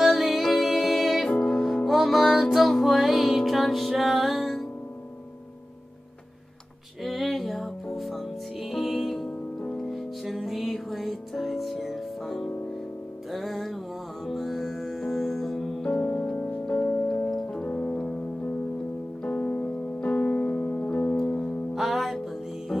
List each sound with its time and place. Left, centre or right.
0.0 s music: centre
1.3 s music: centre
1.9 s music: centre
7.0 s music: centre
15.8 s music: centre
17.3 s music: centre; by 21.2 s left
21.7 s music: centre